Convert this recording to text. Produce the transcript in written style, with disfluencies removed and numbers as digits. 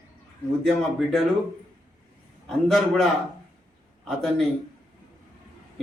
ఉద్యమ బిడ్డలు అందరూ కూడా అతన్ని.